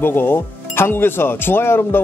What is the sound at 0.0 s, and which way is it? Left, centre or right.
Speech, left.